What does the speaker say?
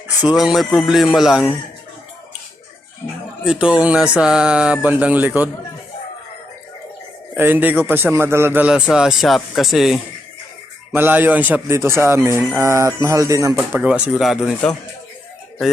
So ang may problema lang, ito ang nasa bandang likod. Eh hindi ko pa siya madala-dala sa shop kasi malayo ang shop dito sa amin at mahal din ang pagpagawa sigurado nito.